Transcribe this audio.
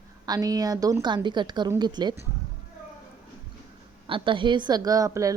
आणि 2 कांदे कट करून घेतलेत. आता हे सगळं आपल्याला.